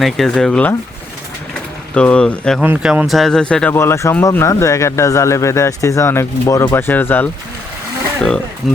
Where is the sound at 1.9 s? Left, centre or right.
Centre.